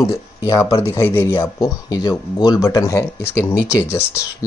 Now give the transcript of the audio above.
यहाँ पर दिखाई दे रही है आपको, ये जो गोल बटन है इसके नीचे जस्ट।